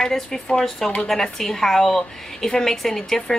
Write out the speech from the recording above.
This before, so we're gonna see how if it makes any difference.